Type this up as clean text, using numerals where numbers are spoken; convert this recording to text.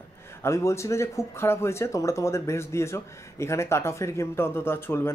আমি বলছি না যে খুব খারাপ হয়েছে, তোমরা তোমাদের বেস্ট দিয়েছো, এখানে কাট অফের গেমটা অন্তত আর চলবে।